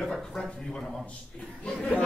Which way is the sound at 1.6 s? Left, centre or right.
Centre.